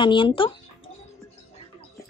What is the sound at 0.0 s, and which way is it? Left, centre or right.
Speech, centre.